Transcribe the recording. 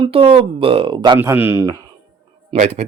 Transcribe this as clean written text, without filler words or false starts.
তো গান ফান গাইতে।